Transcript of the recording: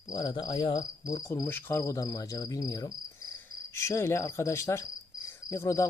Bu arada ayağı burkulmuş, kargodan mı acaba bilmiyorum. Şöyle arkadaşlar, mikrodalga.